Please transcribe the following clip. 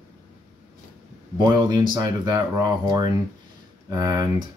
Boil the inside of that raw horn and